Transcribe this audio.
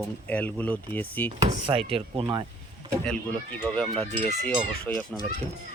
এলগুলো দিয়েছি সাইটের কোনায়, এলগুলো কিভাবে আমরা দিয়েছি অবশ্যই আপনাদেরকে।